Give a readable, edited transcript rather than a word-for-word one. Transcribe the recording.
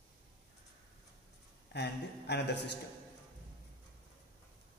And another system.